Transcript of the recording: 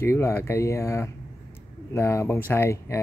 Chủ yếu là cây bonsai.